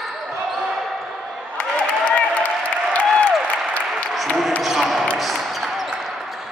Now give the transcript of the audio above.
Jordan Childs.